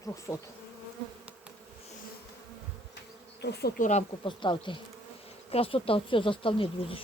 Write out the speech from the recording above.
300. 300 рамку поставте. Красота, все заставні, друзі.